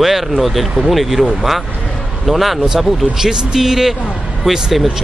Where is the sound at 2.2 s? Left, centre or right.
Centre.